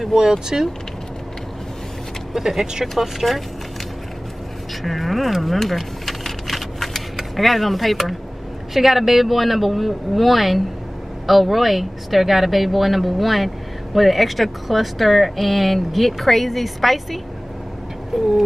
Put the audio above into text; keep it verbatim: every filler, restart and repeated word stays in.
Boil two with an extra cluster. I don't remember. I got it on the paper. She got a baby boy number one. Oh, Roy Stir got a baby boy number one with an extra cluster and get crazy spicy. Ooh.